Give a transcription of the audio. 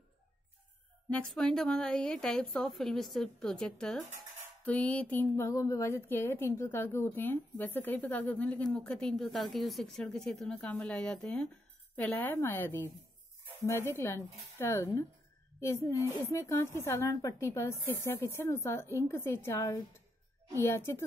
Next point हमारा ये types of film strip projector. तो ये तीन भागों में विभाजित किया गया, तीन प्रकार के होते हैं। वैसे कई प्रकार के होते हैं लेकिन मुख्य तीन प्रकार के जो शिक्षण के क्षेत्र में काम में लाए जाते हैं। पहला है मायादीप, मैजिक लैंटर्न। इसमें कांच की साधारण पट्टी पर शिक्षक इच्छानुसार इंक से चार्ट या चित्र।